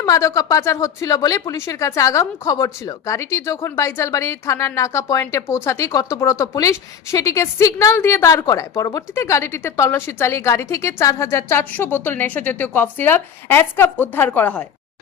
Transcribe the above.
মাদক পাচার হচ্ছিল বলে পুলিশের কাছে আগাম খবর ছিল। গাড়িটি যখন বাইজালবাড়ি থানার নাকা পয়েন্টে পৌঁছাতেই কর্তব্যরত পুলিশ সেটিকে সিগন্যাল দিয়ে দাঁড় করায়। পরবর্তীতে গাড়িটিতে তল্লাশি চালিয়ে গাড়ি থেকে 4400 বোতল নেশাজাতীয় কফ সিরাপ অ্যাসকাপ উদ্ধার করা হয়।